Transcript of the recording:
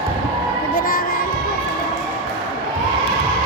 Beraber.